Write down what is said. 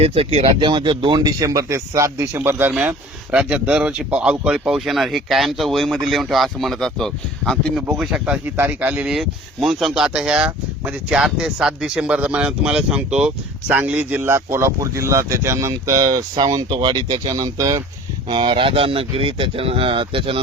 हेच की राज्यामध्ये 2 डिसेंबर ते 7 डिसेंबर दरम्यान राज्यात दरवर्षी अवकाळी पाऊस येणार, हे कायमचं वहीमध्ये लिहून ठेवा असं म्हणत असतो. आणि तुम्ही बघू शकता, ही तारीख आलेली आहे. म्हणून सांगतो, आता ह्या म्हणजे 4 ते 7 डिसेंबर दरम्यान तुम्हाला सांगतो, सांगली जिल्हा, कोल्हापूर जिल्हा, त्याच्यानंतर सावंतवाडी, त्याच्यानंतर राधानगरी, त्याच्यानंतर.